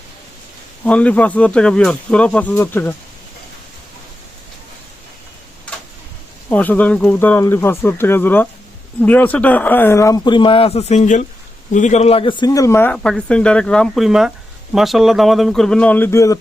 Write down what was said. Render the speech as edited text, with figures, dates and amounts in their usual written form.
Only 5000 টাকা বিয়ার, জোড়া 5000 টাকা। অসাধারণ কবুতর, অনলি 5000 টাকা জোড়া। বিয়ার, সেটা রামপুরি মায়া আছে সিঙ্গেল, যদি কারো লাগে সিঙ্গেল মায়া, পাকিস্তানি ডাইরেক্ট রামপুরি মায়া, মাশাল্লাহ, দামাদামি করবেন না, অনলি 2000।